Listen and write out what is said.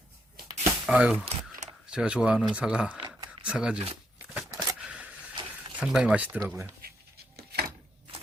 아유, 제가 좋아하는 사과즙 상당히 맛있더라고요.